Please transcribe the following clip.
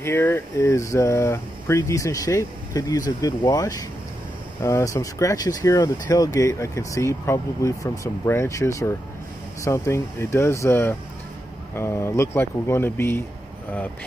Here is pretty decent shape. Could use a good wash. Some scratches here on the tailgate I can see, probably from some branches or something. It does look like we're going to be